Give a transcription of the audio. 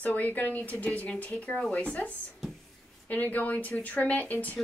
So what you're going to need to do is you're going to take your oasis and you're going to trim it into